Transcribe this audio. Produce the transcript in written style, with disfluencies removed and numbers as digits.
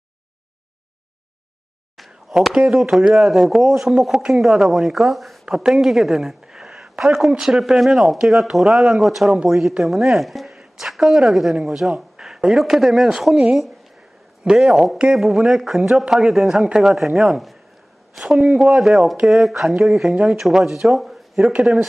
어깨도 돌려야 되고 손목 코킹도 하다 보니까 더 당기게 되는, 팔꿈치를 빼면 어깨가 돌아간 것처럼 보이기 때문에 착각을 하게 되는 거죠. 이렇게 되면 손이 내 어깨 부분에 근접하게 된 상태가 되면 손과 내 어깨의 간격이 굉장히 좁아지죠. 이렇게 되면